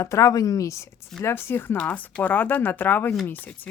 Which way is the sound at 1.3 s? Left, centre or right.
Left.